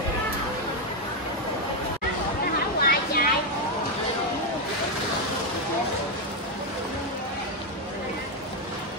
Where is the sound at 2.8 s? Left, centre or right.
Left.